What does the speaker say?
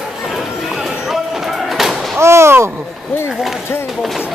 Oh! We want tables.